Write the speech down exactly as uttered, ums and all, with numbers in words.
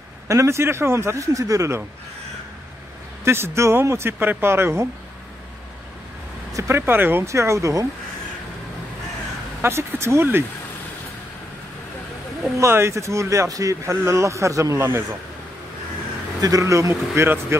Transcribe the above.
أنا ما تيلوحوهم، عرفتي شنو تيديروا لهم؟ تيشدوهم وتيبريباريوهم، تيبريباريوهم، تيعاودوهم. عرفتي كتولي والله تتولي عرفتي بحال لا خارجه من la maison. تيديروا لهم مكبرات ديال.